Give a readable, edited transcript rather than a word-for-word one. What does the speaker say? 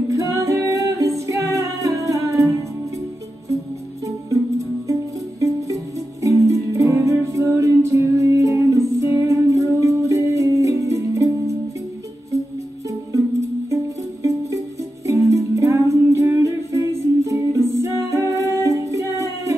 Color of the sky. And the river flowed into it and the sand rolled in. And the mountain turned her face into the sun again.